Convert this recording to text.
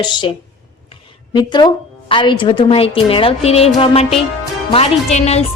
જશે. મિત્રો, આવી જ વધુ માહિતી મેળવતી રહેવા માટે મારી ચેનલ.